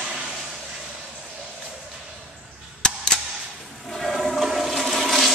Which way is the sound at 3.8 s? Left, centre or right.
Centre.